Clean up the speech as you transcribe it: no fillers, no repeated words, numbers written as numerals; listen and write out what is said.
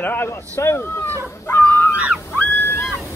I got so.